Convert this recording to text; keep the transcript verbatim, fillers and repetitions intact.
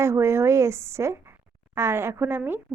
হয়ে হয়ে এসছে। আর এখন আমি।